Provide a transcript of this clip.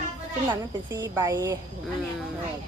ซึ่งนั้นมันเป็นสี่ใบ อืม เออ